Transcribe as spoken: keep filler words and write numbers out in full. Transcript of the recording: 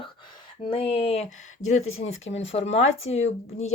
Не ділитися ні з ким інформацією.